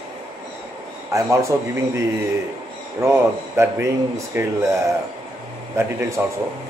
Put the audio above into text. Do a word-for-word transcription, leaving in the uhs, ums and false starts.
I am also giving the, you know, that weighing scale, uh, that details also.